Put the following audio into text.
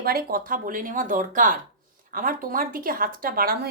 এবারে কথা বলে নেওয়া দরকার। আমার তোমার দিকে হাতটা বাড়ানো।